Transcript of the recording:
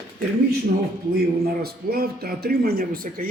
Термічного впливу на розплав та отримання.